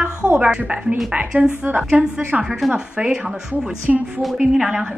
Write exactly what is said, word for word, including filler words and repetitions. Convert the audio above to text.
它后边是百分之一百真丝的，真丝上身真的非常的舒服，亲肤冰冰凉凉，很。